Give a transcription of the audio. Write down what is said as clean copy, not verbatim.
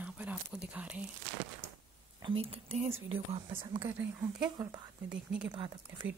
यहाँ पर आपको दिखा रहे हैं। उम्मीद करते हैं इस वीडियो को आप पसंद कर रहे होंगे और बाद में देखने के बाद अपने फीडबैक।